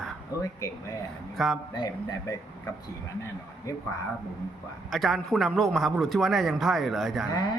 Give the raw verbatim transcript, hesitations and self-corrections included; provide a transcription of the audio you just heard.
เอ้ยเก่งเลยอะ ครับ ได้ได้ไปขับขี่มาแน่นอนเลี้ยวขวาบุญขวา อาจารย์ผู้นำโลกมหาบุรุษที่ว่าแน่ยังไพ่เหรออาจารย์